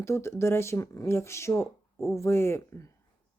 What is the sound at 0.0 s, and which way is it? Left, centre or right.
Speech, left.